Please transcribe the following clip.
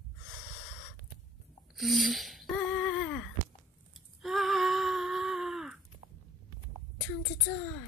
Ah! Ah! Time to die.